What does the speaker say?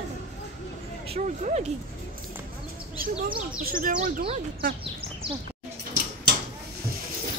شو الكراكي؟ شو بابا؟ شو ده الكراكي؟